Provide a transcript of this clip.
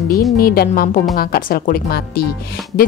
dini dan mampu mengangkat sel kulit mati. Dia